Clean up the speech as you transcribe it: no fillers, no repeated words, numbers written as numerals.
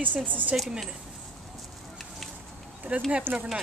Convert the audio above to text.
These senses take a minute. It doesn't happen overnight.